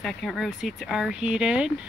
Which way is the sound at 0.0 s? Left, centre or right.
Centre.